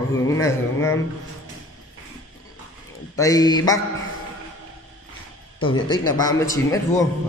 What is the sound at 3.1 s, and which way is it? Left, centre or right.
Speech, centre.